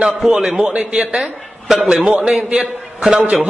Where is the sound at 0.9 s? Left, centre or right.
Centre.